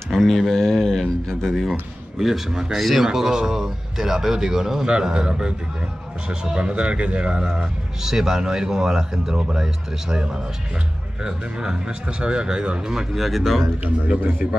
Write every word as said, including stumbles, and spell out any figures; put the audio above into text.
A un nivel, ya te digo. Oye, se me ha caído Sí, un una cosa. Poco terapéutico, ¿no? En Claro, plan- terapéutico. Pues eso, para no tener que llegar a... Sí, para no ir como va la gente luego por ahí estresada y de mala hostia. Claro. Espérate, mira, en esta se había caído. Alguien me había quitado Mira el candadito. Lo principal.